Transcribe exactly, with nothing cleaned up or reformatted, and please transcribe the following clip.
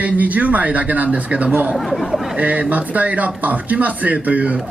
にじゅうまいだけなんですけども、えー、松平ラッパ吹きますせという。